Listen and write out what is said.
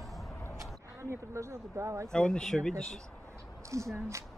Она мне предложила, говорю, давайте. А он еще, видишь? Да.